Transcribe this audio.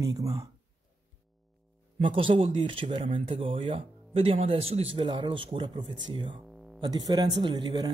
Enigma. Ma cosa vuol dirci veramente Goya? Vediamo adesso di svelare l'oscura profezia. A differenza dell'irriverente